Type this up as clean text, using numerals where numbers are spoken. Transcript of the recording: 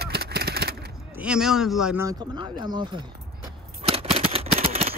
Damn, it don't even like nothing coming out of that motherfucker.